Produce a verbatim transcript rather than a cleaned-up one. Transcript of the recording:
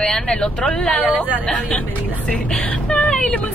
Vean el otro lado. Ya les daré la bienvenida. Sí. Ay, le